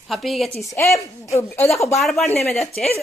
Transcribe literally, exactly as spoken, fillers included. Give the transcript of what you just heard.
হাঁপিয়ে গেছিস। এ দেখো, বারবার নেমে যাচ্ছে।